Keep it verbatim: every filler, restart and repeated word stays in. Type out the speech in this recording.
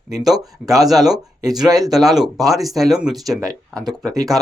దీంతో గాజాలో ఇజ్రాయెల్ దళాలు భారీ స్థాయిలో మృతి చెందాయి. అందుకు ప్రతీకారంగా.